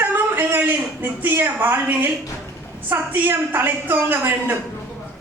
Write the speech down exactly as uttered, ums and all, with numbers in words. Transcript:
எங்களின் நித்திய வாழ்வினில் சத்தியம் தலைத்தோங்க வேண்டும்.